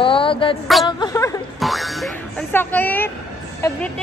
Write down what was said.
Oh, ganda. Ang sakit. Everything.